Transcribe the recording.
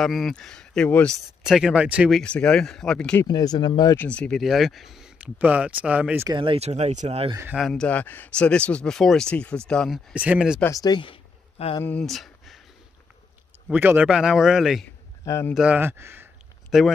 It was taken about 2 weeks ago. I've been keeping it as an emergency video, but it's getting later and later now. And so this was before his teeth was done. It's him and his bestie, and we got there about an hour early, and they weren't.